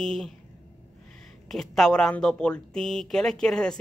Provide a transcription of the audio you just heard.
Que está orando por ti. ¿Qué les quieres decir?